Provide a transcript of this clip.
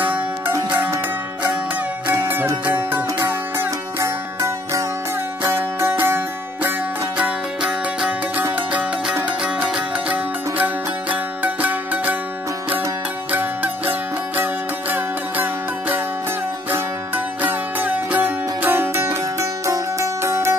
(no speech)